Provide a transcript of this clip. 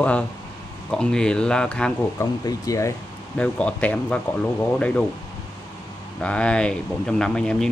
Có nghĩa là hàng của công ty chị ấy đều có tem và có logo đầy đủ. Đây, 4.5 anh em nhìn.